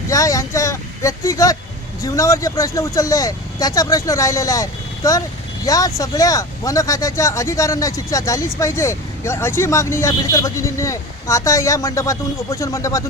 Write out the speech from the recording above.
ज्या यांच्या व्यक्तिगत जीवनावर जे प्रश्न उचलले आहे त्याचा प्रश्न राहिलेला आहे. तर या सगळ्या वन खात्याच्या अधिकाऱ्यांना शिक्षा झालीच पाहिजे, अशी मागणी या बिडकर भगिनींनी आता या मंडपातून, उपोषण मंडपातून.